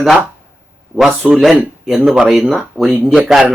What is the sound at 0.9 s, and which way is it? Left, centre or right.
Speech, centre.